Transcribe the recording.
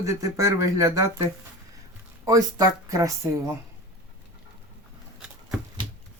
Буде тепер виглядати ось так красиво.